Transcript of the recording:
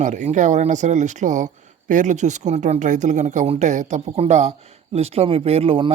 ఇంకా ఎవరైనా సరే లిస్టులో పేర్లు చూసుకున్నటువంటి రైతులు కనుక ఉంటే తప్పకుండా లిస్టులో మీ పేర్లు ఉన్నాయి.